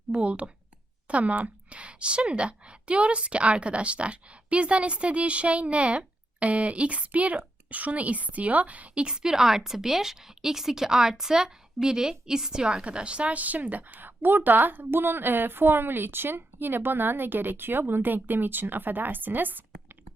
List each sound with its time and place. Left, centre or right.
0.1 s a woman's voice: right
9.0 s speech: centre; by 14.1 s right
14.2 s a woman's voice: right